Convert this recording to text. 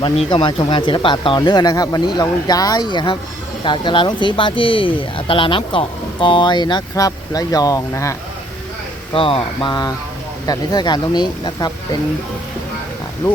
วันนี้ก็มาชมงานศิลปะต่อเนื่องนะครับ วันนี้เราย้ายนะครับ จากตลาดลงสีมาที่ตลาดน้ำเกาะกอยนะครับระยองนะฮะ ก็มาจัดนิทรรศการตรงนี้นะครับ เป็น รูป